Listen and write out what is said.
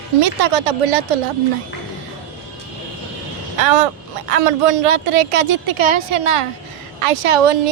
মিথ্যা কথা বললে তো লাভ নাই। আমার বোন রাত্রে কাজের থেকে আসে না, আইসা ও।